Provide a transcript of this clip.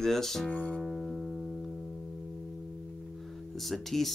This. This is a T.